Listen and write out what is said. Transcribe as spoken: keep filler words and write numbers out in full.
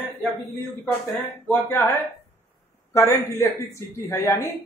या बिजली यूज करते हैं, वह क्या है? करंट इलेक्ट्रिसिटी है, यानी।